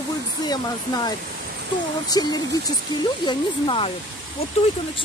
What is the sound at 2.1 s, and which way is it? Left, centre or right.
Speech, centre.